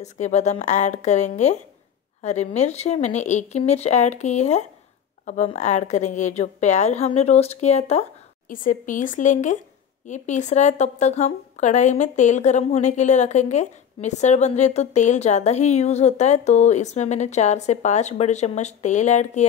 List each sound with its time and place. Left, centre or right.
0.0 s a woman's voice: left